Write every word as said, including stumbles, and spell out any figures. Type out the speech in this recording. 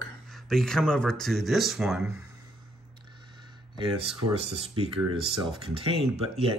But you come over to this one, of course the speaker is self-contained, but yet